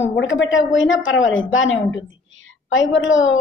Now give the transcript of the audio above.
ఉడకబెట్టకపోయినా పర్వాలేదు, బాగానే ఉంటుంది. ఫైబర్లో.